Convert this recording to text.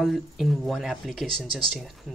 in one application. Just